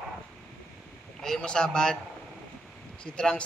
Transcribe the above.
Kayo masabad. Si Trunks.